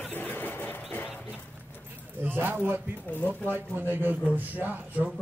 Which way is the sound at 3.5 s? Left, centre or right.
Right.